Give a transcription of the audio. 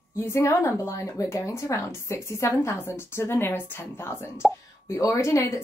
Using our number line, we're going to round 67,000 to the nearest 10,000. We already know that